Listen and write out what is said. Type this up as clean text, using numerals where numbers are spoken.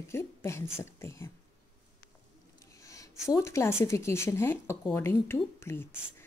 के पहन सकते हैं। फोर्थ क्लासिफिकेशन है according to pleats.